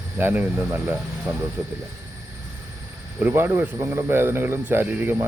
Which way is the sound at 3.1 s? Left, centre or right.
Right.